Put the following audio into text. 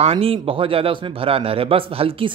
पानी बहुत ज़्यादा उसमें भरा न रहे, बस हल्की।